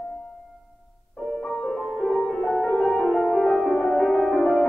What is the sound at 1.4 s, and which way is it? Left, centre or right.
Music, centre.